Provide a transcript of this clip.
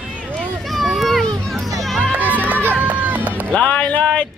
Line, line.